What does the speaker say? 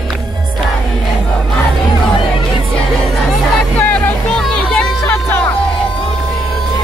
Stari nebo, mladi more, nic je ne zna. Tak to je rozumný, děvčata!